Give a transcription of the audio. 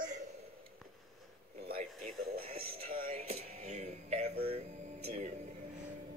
Might be the last time you ever do.